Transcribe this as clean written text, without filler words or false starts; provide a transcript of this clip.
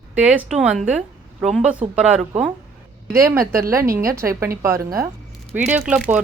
டேஸ்ட்டும் வந்து ரொம்ப சூப்பராக இருக்கும். இதே மெத்தடில் நீங்கள் ட்ரை பண்ணி பாருங்கள். வீடியோக்குள்ளே போகிற.